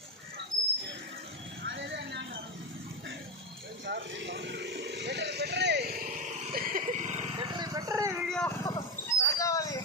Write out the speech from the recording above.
పెట్టరి పెట్టరి పెట్టరి video. రాజావాలి.